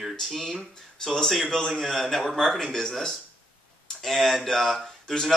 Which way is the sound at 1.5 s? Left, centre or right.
Left.